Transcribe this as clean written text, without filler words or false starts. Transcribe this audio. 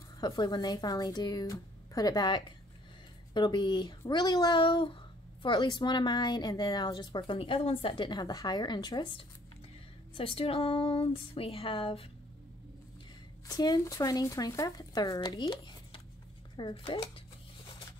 Hopefully when they finally do put it back, it'll be really low for at least one of mine, and then I'll just work on the other ones that didn't have the higher interest. So student loans, we have 10, 20, 25, 30. Perfect.